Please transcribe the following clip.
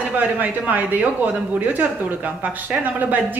അതിന് പകരമായിട്ട് മൈദയോ ഗോതമ്പ് പൊടിയോ ചേർത്ത് കൊടുക്കാം. പക്ഷേ നമ്മൾ ബജ്ജി